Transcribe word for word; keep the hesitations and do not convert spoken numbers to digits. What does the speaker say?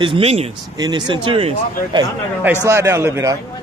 His minions and his centurions. Hey, hey, slide down a little bit, huh?